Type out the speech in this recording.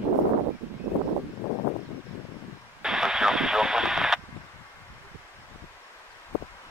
020 Alpha.